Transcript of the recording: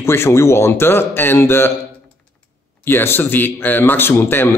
Equation we want, and yes, the maximum